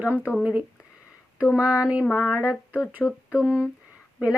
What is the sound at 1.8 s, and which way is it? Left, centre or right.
Speech, centre.